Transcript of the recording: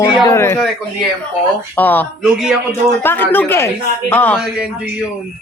Lugi ako Order eh. doon eh, kung liempo. Oh. Lugi ako doon. Bakit lugi? Hindi ko Oh. mag-enjoy yun.